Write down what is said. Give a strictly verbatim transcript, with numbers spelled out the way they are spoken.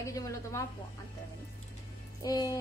Que yo me lo tomaba, pues, antes de venir. Eh,